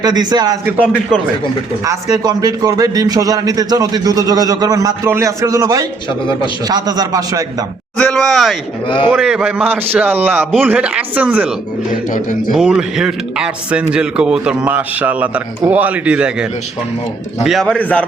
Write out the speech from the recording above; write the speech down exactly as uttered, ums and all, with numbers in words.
একটা দিছে আর আজকে কমপ্লিট করবে। আজকে complete করবে। আজকে কমপ্লিট করবে। ডিম সোজারা নিতে চান, অতি দ্রুত যোগাযোগ করবেন। মাত্র অনলি আজকের জন্য ভাই সাত হাজার পাঁচশো। সাত হাজার পাঁচশো একদম। জেল ভাই, ভাই। ওরে ভাই, মাশাআল্লাহ, বুল হেড আর্সেঞ্জেল, বুল হেড আর্সেঞ্জেল কবুতর, মাশাআল্লাহ, তার কোয়ালিটি দেখেন। স্বর্ণ। বিয়াবাড়ি।